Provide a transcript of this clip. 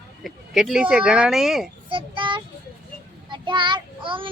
કેટલી છે ગણાણી? 17, 18.